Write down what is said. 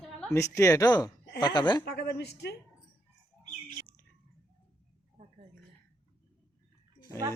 মিষ্টি এটা পাকাবে? পাকাবে মিষ্টি।